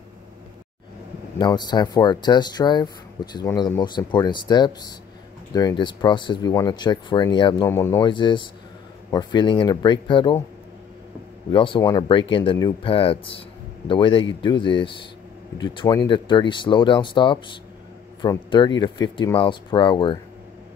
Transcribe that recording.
Now it's time for our test drive, which is one of the most important steps. During this process, we want to check for any abnormal noises or feeling in the brake pedal. We also want to break in the new pads. The way that you do this, you do 20 to 30 slow down stops from 30 to 50 miles per hour.